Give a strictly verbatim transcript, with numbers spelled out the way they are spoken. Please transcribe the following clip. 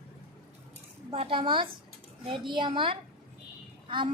বাটা মাছ ready আমার। আম।